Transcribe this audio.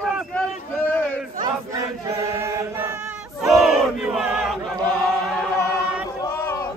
Sasindlela soniwa ngabantu.